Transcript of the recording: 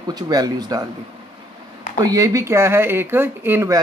कुछ वैल्यूज डाल दी। तो ये भी क्या है, एक इनवैलिड।